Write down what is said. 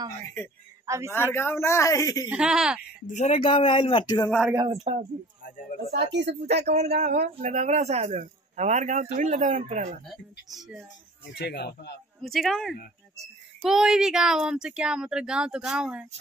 है। अब हमार गांव ना है, दूसरे गांव में आइल बाटू। हमार गांव बताओ। काकी से पूछा कौन गांव हो, लदौरा शायद हो। हमार गांव तू ही लदौरा में पड़ेला। अच्छा, ऊंचे गांव। ऊंचे गांव है। अच्छा, कोई भी गांव हो, हमसे क्या मतलब, गांव तो गांव है।